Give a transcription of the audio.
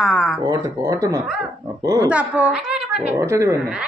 പോട്ടെ പോട്ടെ അപ്പോ എന്താ അപ്പോ? പോട്ടെടി പെണ്ണെ.